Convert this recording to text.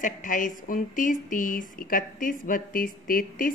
28, 29, 30, 31, 32, 33।